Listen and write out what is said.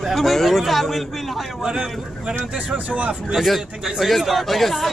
We'll hire one. We're on this one so often. I get.